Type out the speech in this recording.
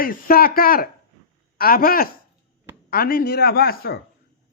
साकार, आभास आणि निराभास.